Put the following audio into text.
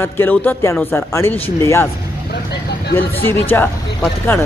केलं होतं. त्यानुसार अनिल शिंदे यास LCBच्या पथकानं.